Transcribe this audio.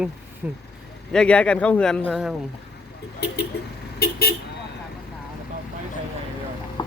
แยกย้ายกันเข้าเฮือนนะครับผม